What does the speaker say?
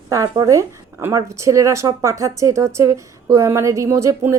তারপরে আমার ছেলেরা সব পাঠাচ্ছে। এটা হচ্ছে মানে রিমো যে পুনে।